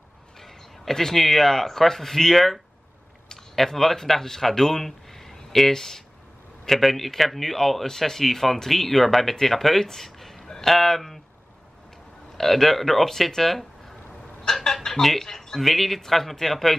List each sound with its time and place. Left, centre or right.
0.4 s a sound: centre
1.1 s speech: centre
3.5 s speech: centre
6.7 s a man's voice: centre
12.4 s speech: centre
14.4 s a sound: centre
15.0 s speech: centre